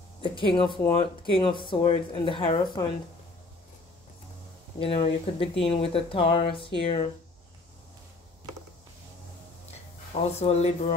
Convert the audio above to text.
The King of Swords and the Hierophant. You know, you could be dealing with a Taurus here. Also a Libra.